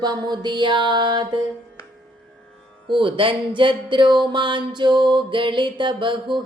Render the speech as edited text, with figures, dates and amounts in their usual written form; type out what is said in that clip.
ഉദഞ്ജദ്രോമാഞ്ചോ ഗളിത.